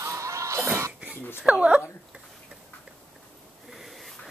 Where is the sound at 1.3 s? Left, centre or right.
Right.